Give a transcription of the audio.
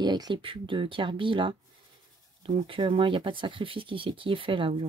Avec les pubs de Kirby, là. Donc, moi, il n'y a pas de sacrifice qui est fait, là, aujourd'hui.